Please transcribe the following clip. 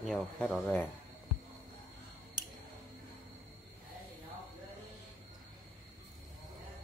Nhau khá rõ ràng.